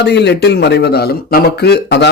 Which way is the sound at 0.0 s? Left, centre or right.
Left.